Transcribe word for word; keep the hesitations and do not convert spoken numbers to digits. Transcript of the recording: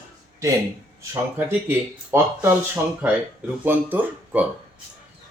Ten সংখ্যাটিকে octal সংখ্যায় রূপান্তর করো।